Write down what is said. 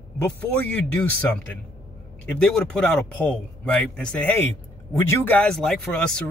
Before you do something, if they would have put out a poll, right, and said, hey, would you guys like for us to